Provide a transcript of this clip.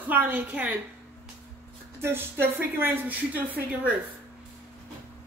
Carly and Karen, the freaking rain's gonna shoot through the freaking roof.